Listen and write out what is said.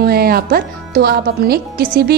है यहाँ पर, तो आप अपने किसी भी